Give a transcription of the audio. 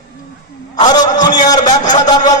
আরব দুনিয়ার ব্যবসাদাররা।